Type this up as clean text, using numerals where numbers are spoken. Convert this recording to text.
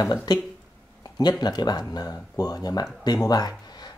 Vẫn thích nhất là cái bản của nhà mạng T-Mobile.